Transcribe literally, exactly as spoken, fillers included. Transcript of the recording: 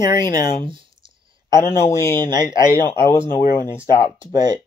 Carrying them. I don't know when. I, I don't. I wasn't aware when they stopped, but.